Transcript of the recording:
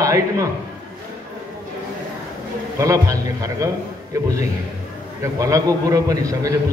हाइटमा खोला फाल्ने खर्क यो बुझेँ र खोलाको कुरो पनि सबैले।